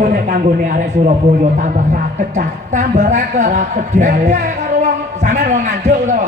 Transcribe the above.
Nek kanggone arek Surabaya tambah raket, Cak. Tambah raket. Raket dialek. Beda karo wong sampean wong Nganjuk to.